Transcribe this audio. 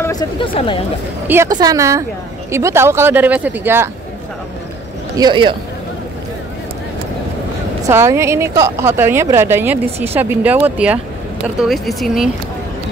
WC 3 sana ya enggak? Iya, ke sana. Ibu tahu kalau dari WC 3? Yuk, yuk. Soalnya ini kok hotelnya beradanya di Sisa Bin Dawud ya. Tertulis di sini.